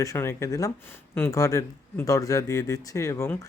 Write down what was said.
এঁকে দিলাম, ঘরের দরজা দিয়ে দিচ্ছি এবং।